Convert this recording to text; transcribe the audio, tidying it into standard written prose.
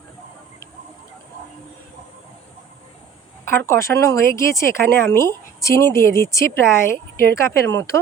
আর কষানো হয়ে গিয়েছে, এখানে আমি চিনি দিয়ে দিচ্ছি প্রায় 1.5 কাপের মতো।